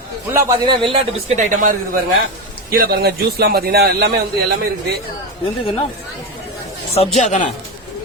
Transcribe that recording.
ஃபுல்லா பாத்தீங்கன்னா வெளிநாட்டு பிஸ்கட் ஐட்டமா இருக்குது பாருங்க. கீழே பாருங்க, ஜூஸ் எல்லாம் பாத்தீங்கன்னா எல்லாமே வந்து எல்லாமே இருக்குது. இது வந்து இது என்ன சப்ஜா தானே?